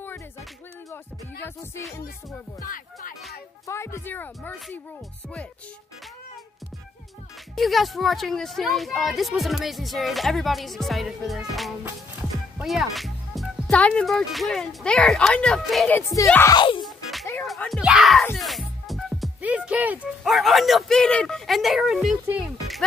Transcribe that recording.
It is. I completely lost it, but you guys will see it in the scoreboard. 5-5-5. 5-0. Mercy rule. Switch. Thank you guys for watching this series. This was an amazing series. Everybody's excited for this. But yeah, Diving Birds win. They are undefeated still. Yes! They are undefeated still. These kids are undefeated, and they are a new team.